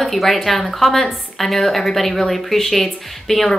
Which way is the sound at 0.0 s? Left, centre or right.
Centre.